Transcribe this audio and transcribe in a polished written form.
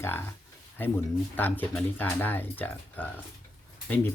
กา ให้หมุนตามเข็มนาฬิกาได้จะ ไม่มี